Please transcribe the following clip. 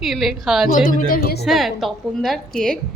কি লেখা আছে? হ্যাঁ, তপনদার কেক।